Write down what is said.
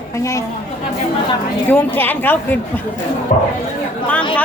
พ่อใหญ่ จูงแขนเขาขึ้น ฟังเขา